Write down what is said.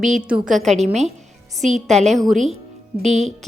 B ತೂಕ ಕಡಿಮೆ, C ತಲೆಹುರಿ, D.